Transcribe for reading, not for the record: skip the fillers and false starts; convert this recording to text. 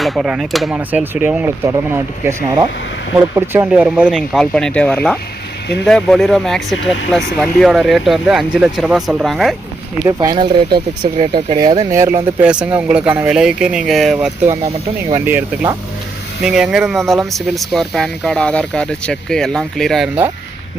போடுற அனைத்து விதமான சேல்ஸ் வீடியோவும் உங்களுக்கு தொடர்ந்து நோட்டிஃபிகேஷன் வரும். உங்களுக்கு பிடிச்ச வண்டி வரும்போது நீங்கள் கால் பண்ணிகிட்டே வரலாம். இந்த பொலிரோ maxi drug plus வண்டியோட ரேட் வந்து 5 லட்ச ரூபா சொல்கிறாங்க. இது ஃபைனல் ரேட்டோ ஃபிக்ஸட் ரேட்டோ கிடையாது. நேரில் வந்து பேசுங்க. உங்களுக்கான விலைக்கு நீங்கள் வந்தால் மட்டும் நீங்கள் வண்டி எடுத்துக்கலாம். நீங்கள் எங்கேருந்து வந்தாலும் CIBIL score, PAN card, Aadhaar card, cheque எல்லாம் கிளியராக இருந்தால்.